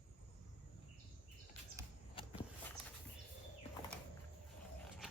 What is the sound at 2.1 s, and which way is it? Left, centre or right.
Walk, centre.